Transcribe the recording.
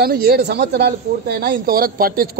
7 సంవత్సరాలు పూర్తయినా ఇంతవరకు పట్టించుకో.